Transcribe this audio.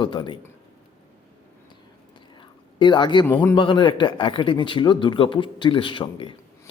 নেই। এর আগে মোহনবাগানের একটা একাডেমি ছিল দুর্গাপুর স্টিলের সঙ্গে।